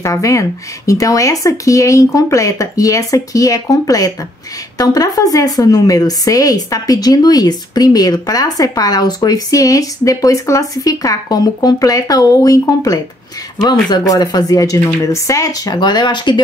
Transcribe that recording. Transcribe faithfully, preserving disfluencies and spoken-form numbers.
Tá vendo? Então, essa aqui é incompleta e essa aqui é completa. Então, para fazer essa número seis, tá pedindo isso. Primeiro, para separar os coeficientes, depois classificar como completa ou incompleta. Vamos agora fazer a de número sete? Agora, eu acho que deu.